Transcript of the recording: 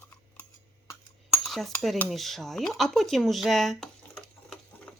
Зараз перемішаю, а потім уже.